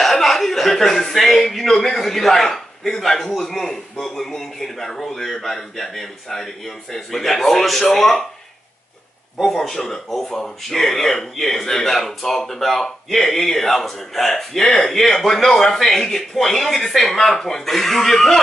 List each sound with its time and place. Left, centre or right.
0.0 s a man's voice: centre
9.5 s speech: centre